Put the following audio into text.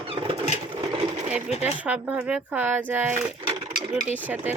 এই পিঠা সবভাবে খাওয়া যায়, রুটির সাথে।